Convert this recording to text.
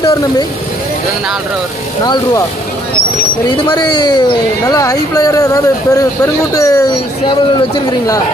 வரும் தம்பி? 4 ரூபா வரும். 4 ரூபா. சரி, இது மாதிரி நல்லா ஹை பிளேயர் ஏதாவது பெருங்கூட்டு சேவல்கள் வச்சுருக்கிறீங்களா?